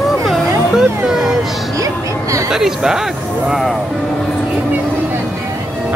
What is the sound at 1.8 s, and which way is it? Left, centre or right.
Music, right.